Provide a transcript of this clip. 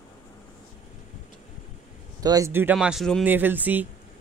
তো গাইস দুইটা মাশরুম নিয়ে ফেলছি।